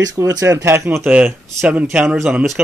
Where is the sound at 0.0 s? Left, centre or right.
Right.